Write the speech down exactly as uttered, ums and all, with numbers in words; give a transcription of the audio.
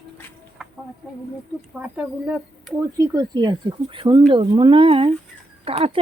পাতাগুলো তো পাতাগুলো কচি কচি আছে, খুব সুন্দর মনে হয় কাঁচা।